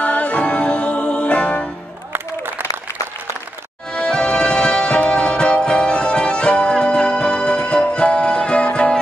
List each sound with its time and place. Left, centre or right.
0.0 s music: left
3.9 s music: centre